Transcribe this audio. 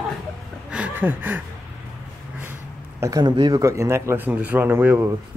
I can't believe I got your necklace and just ran away with it.